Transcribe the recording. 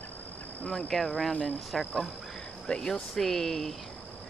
I'm gonna go around in a circle, but you'll see.